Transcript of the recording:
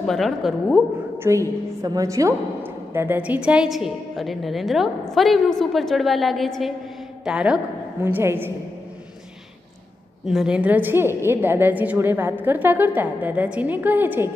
સ્મરણ કરવું જોઈએ, સમજ્યો? દાદાજી જાય છે અને નરેન્દ્ર ફરી વૃક્ષ ઉપર ચડવા લાગે છે. તારક મૂંઝાય છે. નરેન્દ્ર છે એ દાદાજી જોડે વાત કરતાં કરતાં દાદાજીને કહે છે.